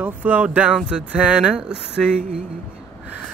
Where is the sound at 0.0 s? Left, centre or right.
Right.